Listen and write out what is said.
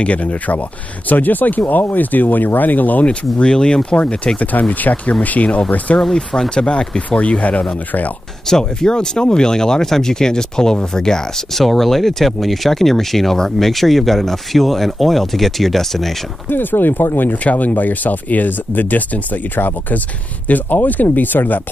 Get into trouble. So just like you always do when you're riding alone, it's really important to take the time to check your machine over thoroughly front to back before you head out on the trail. So if you're out snowmobiling, a lot of times you can't just pull over for gas. So a related tip when you're checking your machine over, make sure you've got enough fuel and oil to get to your destination. The thing that's really important when you're traveling by yourself is the distance that you travel, because there's always going to be sort of that